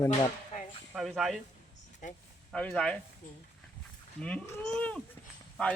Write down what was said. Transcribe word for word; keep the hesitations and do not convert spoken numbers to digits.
เงินวัด ไปไปใส่ ไปไปใส่ อืม